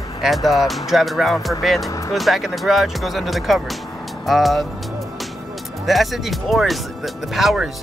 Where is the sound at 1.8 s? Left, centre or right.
Left.